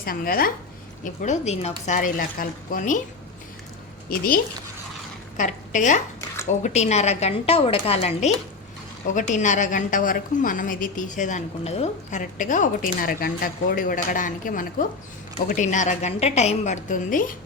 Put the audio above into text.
కదా, ఇప్పుడు దీన్ని ఒకసారి ఇలా కలుపుకొని ఇది కరెక్ట్గా 1.5 గంట ఉడకాలండి. 1.5 గంట వరకు మనం ఇది తీసేదానికి ఉండదు. కరెక్ట్గా 1.5 గంట కోడి ఉడకడానికి మనకు 1.5 గంట టైం పడుతుంది.